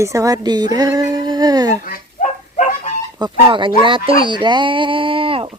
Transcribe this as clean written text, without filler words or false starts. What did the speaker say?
สวัสดีเด้อ พอๆกันอยู่หน้าตู้อีกแล้ว